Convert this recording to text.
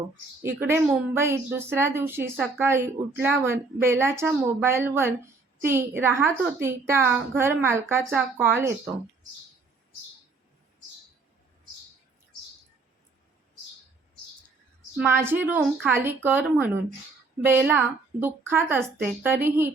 इकडे मुंबईत दुसऱ्या दिवशी सकाळी उठल्यावर बेलाच्या मोबाईलवर ती राहत होती त्या घरमालकाचा कॉल येतो. माझी रूम खाली कर म्हणून. बेला दुःखात असते तरीही.